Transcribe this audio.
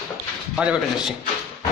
आ जा बेटा जस्सी।